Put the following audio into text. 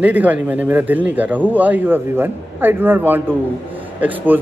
नहीं दिखानी मैंने, मेरा दिल नहीं कर रहा। Who are you everyone? I do not want to expose.